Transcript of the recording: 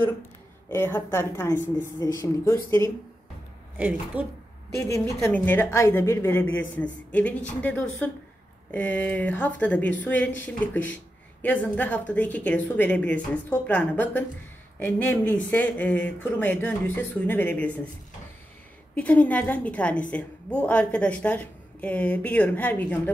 Hatta bir tanesini de sizlere şimdi göstereyim. Evet, bu dediğim vitaminleri ayda bir verebilirsiniz. Evin içinde dursun. Haftada bir su verin. Şimdi kış. Yazında haftada 2 kere su verebilirsiniz. Toprağına bakın. Nemli ise, kurumaya döndüyse suyunu verebilirsiniz. Vitaminlerden bir tanesi. Bu arkadaşlar, biliyorum her videomda.